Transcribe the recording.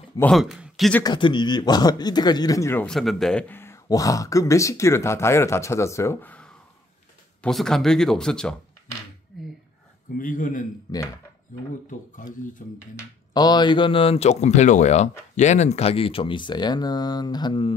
뭐 기적 같은 일이 와, 이때까지 이런 일은 없었는데 와, 그 몇십 킬로 다 다이어를 다 찾았어요. 보석 감별기도 없었죠. 네. 그럼 이거는 네. 요것도 가격이 좀 되네. 이거는 조금 별로고요. 얘는 가격이 좀 있어요. 얘는 한